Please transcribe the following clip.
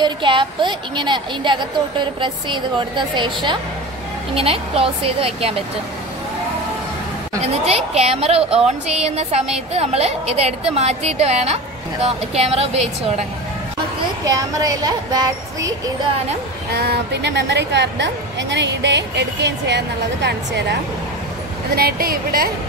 ഒരു ക്യാപ്പ് ഇങ്ങനെ ഇതിന്റെ അകത്തോട്ട് ഒരു പ്രസ് ചെയ്ത് കൊടുത്ത ശേഷം ഇങ്ങനെ ക്ലോസ് ചെയ്ത് വെക്കാൻ പറ്റും. എന്നിട്ട് ക്യാമറ ഓൺ ചെയ്യുന്ന സമയത്ത് നമ്മൾ ഇതെടുത്ത് മാറ്റിയിട്ട് വേണം ക്യാമറ ഉപയോഗിച്ച് തുടങ്ങാൻ. നമുക്ക് ക്യാമറയിലെ ബാറ്ററി ഇടാനും പിന്നെ മെമ്മറി കാർഡും എങ്ങനെ ഇടുകയും എടുക്കുകയും ചെയ്യാന്നുള്ളത് കാണിച്ചു തരാം. അതിനായിട്ട് ഇവിടെ